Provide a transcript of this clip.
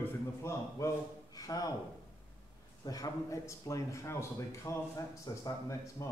In the plant. Well, how? They haven't explained how, so they can't access that next mark.